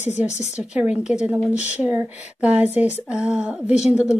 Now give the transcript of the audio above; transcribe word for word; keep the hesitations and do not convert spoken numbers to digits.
This is your sister Karen Giddon. I want to share, guys, this uh, vision that the